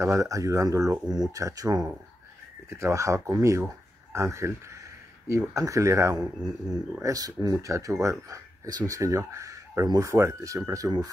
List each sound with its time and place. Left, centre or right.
0.0 s speech: right
1.1 s speech: right
7.5 s speech: right